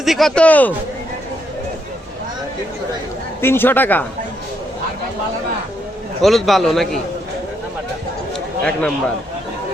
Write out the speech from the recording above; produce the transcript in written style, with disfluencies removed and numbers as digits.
KG কত? 300 টাকা। হলুদ ভালো নাকি? এক নাম্বার।